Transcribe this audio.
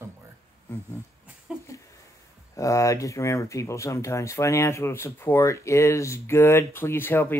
Somewhere. Mm-hmm. Just remember, people, sometimes financial support is good. Please help